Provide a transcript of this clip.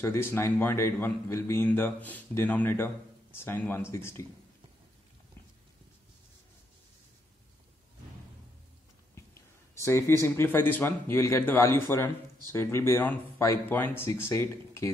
So this 9.81 will be in the denominator, sine 160. So if you simplify this one, you will get the value for m. So it will be around 5.68 kg.